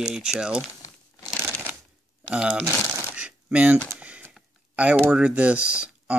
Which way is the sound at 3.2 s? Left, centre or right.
Right.